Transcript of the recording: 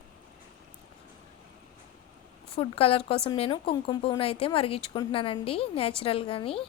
Food colour కోసం నేను కుంకుమ పువ్వును అయితే మరిగించుకుంటున్నానండి న్యాచురల్గాని.